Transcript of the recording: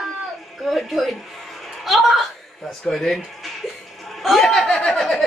Go on, go in. Oh! That's going in. Oh! Yeah!